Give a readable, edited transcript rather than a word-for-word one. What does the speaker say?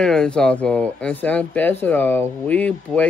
Also, in San Pedro, we break.